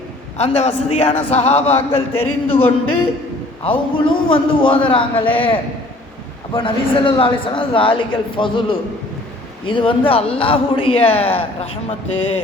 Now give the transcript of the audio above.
அந்த வசதியான சஹாபாக்கள் தெரிந்து கொண்டு அவங்களும் வந்து ஓதுறாங்களே. அப்போ நபி ஸல்லல்லாஹு அலைஹி வஸல்லம் ஸாலிகல் ஃபதுலு, இது வந்து அல்லாஹுடைய ரஹமத்து.